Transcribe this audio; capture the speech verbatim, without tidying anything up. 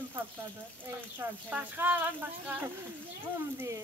Patladı. Ey şalteri. Başka lan başka. Tom değil.